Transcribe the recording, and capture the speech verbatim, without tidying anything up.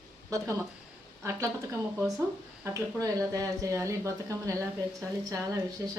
బతుకమ్మ, అట్ల బతుకమ్మ కోసం అట్లు కూడా ఎలా తయారు చేయాలి, బతుకమ్మను ఎలా పేర్చాలి, చాలా విశేషాలు.